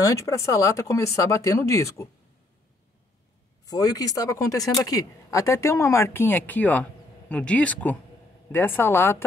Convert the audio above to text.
Para essa lata começar a bater no disco. Foi o que estava acontecendo aqui. Até tem uma marquinha aqui, ó, no disco dessa lata.